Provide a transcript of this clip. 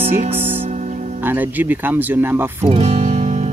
6, and the G becomes your number 4.